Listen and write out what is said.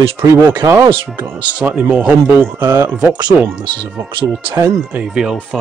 These pre-war cars, we've got a slightly more humble Vauxhall. This is a Vauxhall 10, a VL5.